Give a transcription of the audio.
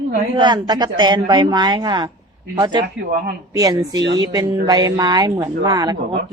เพื่อนตั๊กแตนใบไม้ค่ะ เขาจะ เปลี่ยนสีเป็นใบไม้เหมือนมากแล้วเขาก็